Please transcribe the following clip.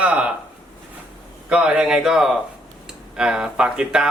ก็ยังไงก็ ฝากติดตาม